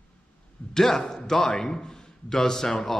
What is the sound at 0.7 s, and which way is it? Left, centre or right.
Speech, centre.